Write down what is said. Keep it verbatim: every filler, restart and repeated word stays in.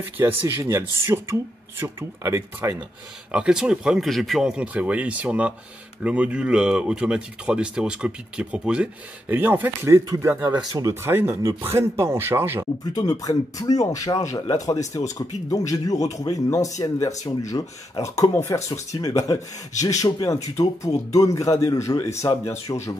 Qui est assez génial, surtout, surtout avec Trine. Alors quels sont les problèmes que j'ai pu rencontrer? Vous voyez ici on a le module automatique trois D stéréoscopique qui est proposé. Eh bien en fait les toutes dernières versions de Trine ne prennent pas en charge, ou plutôt ne prennent plus en charge la trois D stéréoscopique, donc j'ai dû retrouver une ancienne version du jeu. Alors comment faire sur Steam? Eh ben, j'ai chopé un tuto pour downgrader le jeu, et ça bien sûr je vous